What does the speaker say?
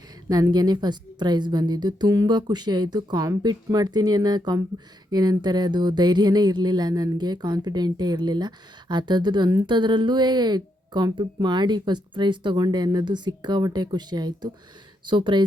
ನನಗೇನೆ first prize ಬಂದಿದ್ದು. ತುಂಬ ಖುಷಿಯಾಯಿತು. ಕಾಂಪೀಟ್ ಮಾಡ್ತೀನಿ ಅನ್ನೋ ಏನಂತಾರೆ ಅದು, ಧೈರ್ಯನೇ ಇರಲಿಲ್ಲ ನನಗೆ, ಕಾನ್ಫಿಡೆಂಟೇ ಇರಲಿಲ್ಲ. ಅಂಥದ್ರಲ್ಲೂ ಕಾಂಪೀಟ್ ಮಾಡಿ ಫಸ್ಟ್ ಪ್ರೈಸ್ ತೊಗೊಂಡೆ ಅನ್ನೋದು ಸಿಕ್ಕಾಪಟ್ಟೆ ಖುಷಿ ಆಯಿತು. So price.